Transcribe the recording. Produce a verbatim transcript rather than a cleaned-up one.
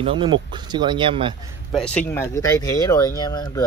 Nó mới mục, chứ còn anh em mà vệ sinh mà cứ thay thế rồi anh em rửa.